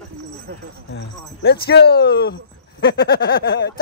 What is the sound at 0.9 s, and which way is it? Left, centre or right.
Speech, left.